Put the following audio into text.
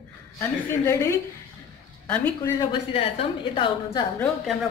हामी सिन रेडी, हामी कुरेर बसिरहेछौँ। यता हुनुहुन्छ हाम्रो क्यामेरा।